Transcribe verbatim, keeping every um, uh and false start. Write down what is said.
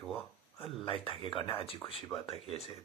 Light থাকে কাৰণে আজি খুচি পা থাকি আছে।